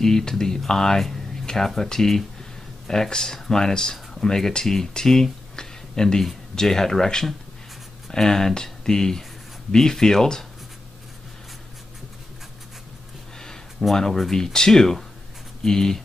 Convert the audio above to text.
E to the I kappa t x minus omega t t in the j hat direction, and the B field 1 over v2 e